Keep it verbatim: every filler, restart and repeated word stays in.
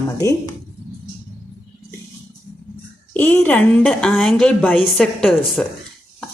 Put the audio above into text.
മതി. ഈ രണ്ട് ആംഗിൾ ബൈസെക്ടേഴ്സ്.